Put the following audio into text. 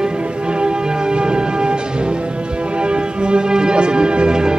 Eni ase ni.